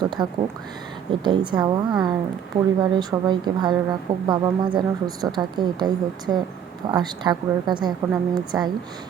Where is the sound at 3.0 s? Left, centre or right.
Centre.